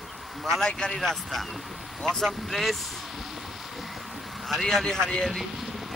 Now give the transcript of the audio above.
মালাইকারি রাস্তা, awesome place, hariyali hariyali.